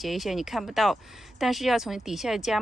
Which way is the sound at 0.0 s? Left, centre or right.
Centre.